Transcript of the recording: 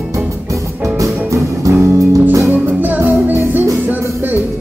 The trouble with love is its other face.